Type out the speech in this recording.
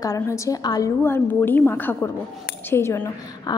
কারণ হচ্ছে আলু আর বড়ি মাখা করব সেই জন্য।